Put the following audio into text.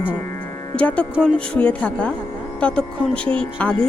যতক্ষণ শুয়ে থাকা ততক্ষণ সেই আগে।